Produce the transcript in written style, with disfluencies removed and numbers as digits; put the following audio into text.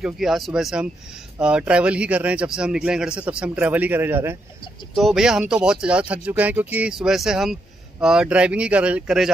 क्योंकि आज सुबह से हम ट्रैवल ही कर रहे हैं। जब से हम निकले हैं घर से तब से हम ट्रैवल ही करे जा रहे हैं। तो भैया हम तो बहुत ज़्यादा थक चुके हैं क्योंकि सुबह से हम ड्राइविंग ही करे जा।